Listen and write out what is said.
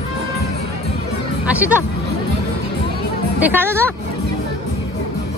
आशिता, दिखा दो।